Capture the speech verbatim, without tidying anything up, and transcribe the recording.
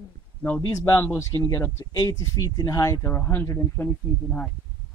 Now these bamboos can get up to eighty feet in height or a hundred and twenty feet in height.